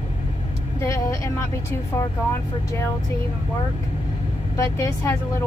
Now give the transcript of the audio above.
It might be too far gone for gel to even work. But this has a little